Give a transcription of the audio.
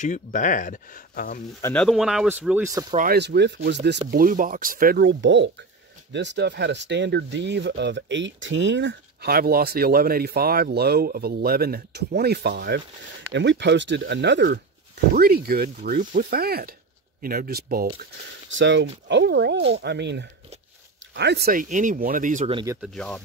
Shoot bad. Another one I was really surprised with was this Blue Box Federal Bulk. This stuff had a standard dev of 18, high velocity 1185, low of 1125, and we posted another pretty good group with that, you know, just bulk. So overall, I mean, I'd say any one of these are going to get the job.